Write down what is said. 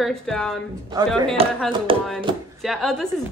First down. Okay. Johanna has one. Oh, this is